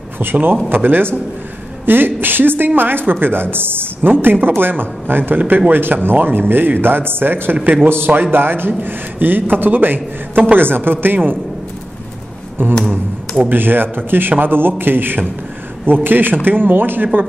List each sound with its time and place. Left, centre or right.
0.2 s a woman's voice: right
12.6 s a man's voice: right